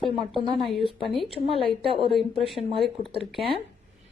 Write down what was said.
மட்டும்தான் நான் யூஸ் பண்ணி சும்மா லைட்டாக ஒரு இம்ப்ரெஷன் மாதிரி கொடுத்துருக்கேன்.